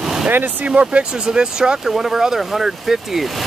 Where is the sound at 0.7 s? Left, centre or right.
Right.